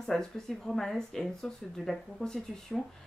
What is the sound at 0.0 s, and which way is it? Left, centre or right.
Speech, centre.